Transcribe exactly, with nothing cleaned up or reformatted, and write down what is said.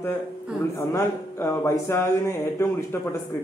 എന്നാൽ ആ, വൈശാഖിന് ഏറ്റവും കൂടുതൽ ഇഷ്ടപ്പെട്ട സ്ക്രിപ്റ്റ്.